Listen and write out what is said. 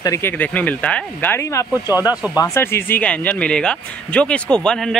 तरीके के देखने को मिलता है। गाड़ी में आपको 1462 सीसी का इंजन मिलेगा, जो कि इसको 100